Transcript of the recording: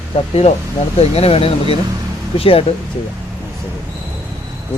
ചട്ടിയിലോ നിലത്തോ എങ്ങനെ വേണമെങ്കിൽ നമുക്കിതിന് കൃഷിയായിട്ട് ചെയ്യാം. ശരി.